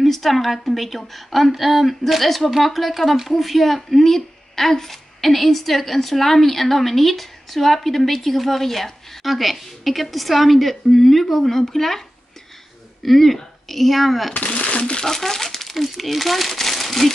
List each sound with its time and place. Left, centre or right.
0.0 s a woman's voice: centre
13.0 s a woman's voice: centre
14.3 s speech: left
15.0 s speech: centre